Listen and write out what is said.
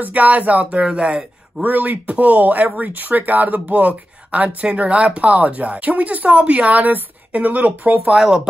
There's guys out there that really pull every trick out of the book on Tinder, and I apologize. Can we just all be honest in the little profile